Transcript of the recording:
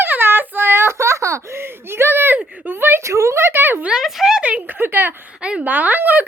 나왔어요. 이거는 운빨이 좋은 걸까요? 문화가 차야 되는 걸까요? 아니면 망한 걸까요?